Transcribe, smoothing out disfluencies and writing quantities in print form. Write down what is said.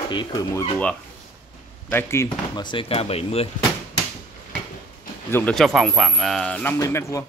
Khí khử mùi bù ẩm Daikin MCK 70, dùng được cho phòng khoảng 50 m².